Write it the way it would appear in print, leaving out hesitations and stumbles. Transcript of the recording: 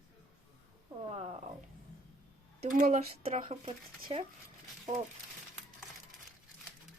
Вау. Думала, що трохи потече. О.